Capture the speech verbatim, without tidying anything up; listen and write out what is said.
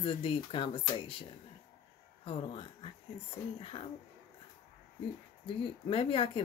Is a deep conversation. Hold on. I can't see how you do you maybe I can.